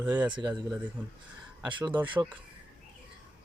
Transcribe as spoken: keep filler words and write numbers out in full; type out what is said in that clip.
হয়ে আছে গাছগুলো দেখুন। আসলে দর্শক।